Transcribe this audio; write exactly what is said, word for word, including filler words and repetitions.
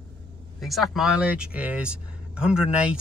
The exact mileage is one hundred eight.